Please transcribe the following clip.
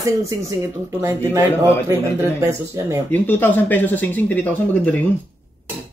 Sing-sing itong 299 Hindi ko alam o bakit 299. 300 Pesos yan eh. Yung 2,000 pesos sa singsing, 3,000, maganda na yun.